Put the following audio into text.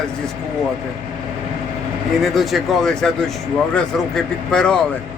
Здіскувати. І не дочекалися дощу, а вже сроки підпирали.